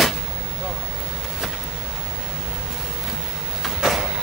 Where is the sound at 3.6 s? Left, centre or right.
Centre.